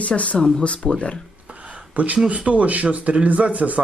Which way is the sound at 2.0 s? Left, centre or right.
Right.